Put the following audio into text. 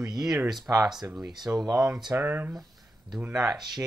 Years possibly. So long term, do not shave.